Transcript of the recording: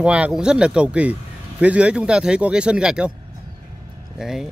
Hoa cũng rất là cầu kỳ. Phía dưới chúng ta thấy có cái sân gạch không? Đấy.